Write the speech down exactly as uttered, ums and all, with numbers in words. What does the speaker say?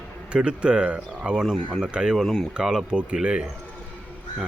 கெடுத்த அவனும் அந்த கயவனும் காலப்போக்கிலே.